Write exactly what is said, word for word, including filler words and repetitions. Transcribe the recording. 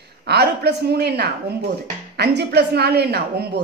ஆறு ப்ளஸ் மூணு என்ன? ஒம்பது. அஞ்சு ப்ளஸ் நாலு என்ன? ஒம்பது.